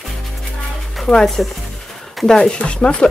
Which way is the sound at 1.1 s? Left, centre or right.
Centre.